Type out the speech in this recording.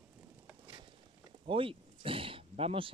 Hoy vamos